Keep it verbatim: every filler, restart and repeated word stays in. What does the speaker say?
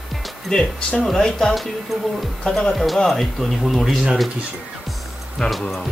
で、下のライターというところ方々が、えっと、日本のオリジナル機種。なるほどなるほど。